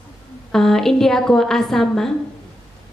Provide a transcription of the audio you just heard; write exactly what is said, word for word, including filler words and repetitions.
अ, इन्डियाको आसाममा।